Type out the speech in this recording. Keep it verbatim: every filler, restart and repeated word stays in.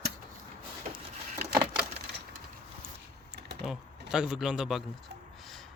O, tak wygląda bagnet.